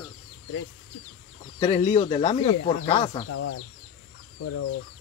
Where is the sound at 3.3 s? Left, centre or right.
Left.